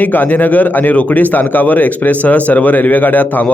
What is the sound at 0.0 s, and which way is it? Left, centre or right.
A man's voice, left.